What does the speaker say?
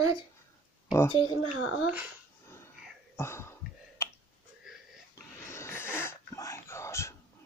Dad, What? Taking the hat off. Oh my God.